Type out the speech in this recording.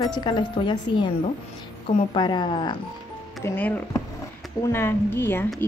Chicas, la estoy haciendo como para tener una guía y